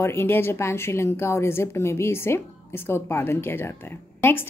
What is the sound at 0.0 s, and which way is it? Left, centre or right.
A woman's voice, left.